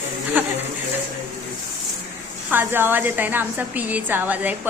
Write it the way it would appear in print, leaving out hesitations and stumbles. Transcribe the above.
हा जो आवाज येत आहे ना, आमचा PAचा आवाज आहे.